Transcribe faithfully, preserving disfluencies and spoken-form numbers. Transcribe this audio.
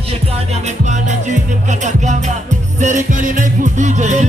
Shetani amepanda jini mkata kamba. Serikali naifu D J.